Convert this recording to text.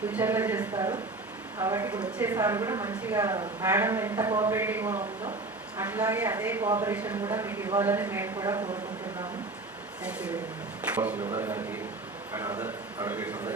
ఫ్యూచర్లో చేస్తారు. కాబట్టి ఇప్పుడు వచ్చేసారి కూడా మంచిగా మేడం ఎంత కోఆపరేటివ్గా ఉందో అట్లాగే అదే కోఆపరేషన్ కూడా మీకు ఇవ్వాలని మేము కూడా కోరుకుంటున్నాము. Thank you very much. Member గారికి and other advocates అందరికీ.